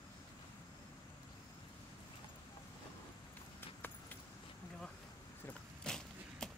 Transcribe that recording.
ஓகேவா? சிறப்பு.